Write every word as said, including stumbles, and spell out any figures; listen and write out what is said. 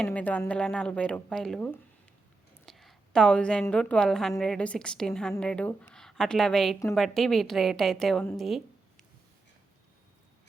ఎనిమిది వందల నలభై రూపాయలు. Thousand, twelve hundred, sixteen hundred అట్లా వెయిట్ని బట్టి వీటి రేట్ అయితే ఉంది.